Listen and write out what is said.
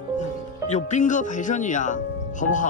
有兵哥陪着你啊，好不好？